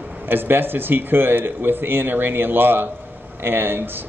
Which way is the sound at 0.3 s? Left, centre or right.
Right.